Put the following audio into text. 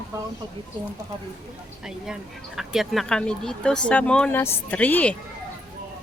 Baon pag pumunta ka rito. Ayan, akyat na kami dito sa monastery.